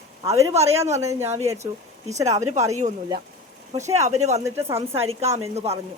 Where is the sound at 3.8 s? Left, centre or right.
Right.